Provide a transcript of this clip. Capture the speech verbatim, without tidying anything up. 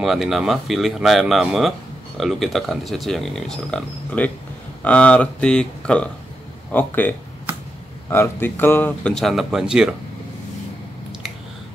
Mengganti nama, pilih rename, lalu kita ganti saja yang ini, misalkan klik artikel. Oke, artikel bencana banjir.